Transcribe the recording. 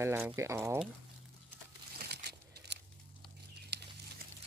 Làm cái ổ.